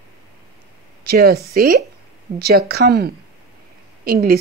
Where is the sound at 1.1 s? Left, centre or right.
Right.